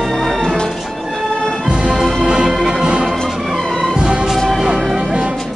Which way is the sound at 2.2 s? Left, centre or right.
Right.